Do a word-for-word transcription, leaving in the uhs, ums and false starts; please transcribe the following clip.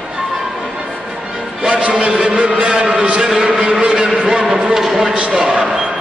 Watch them as they move down to the center of the arena and form a four-point star.